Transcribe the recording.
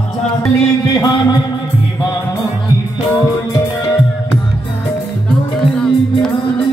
जाली बिहाने दीवानों की टोलियां।